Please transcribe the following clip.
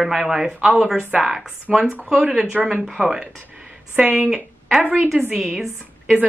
In my life, Oliver Sacks, once quoted a German poet saying, "Every disease is a